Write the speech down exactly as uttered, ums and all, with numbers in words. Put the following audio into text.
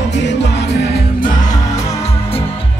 Igual.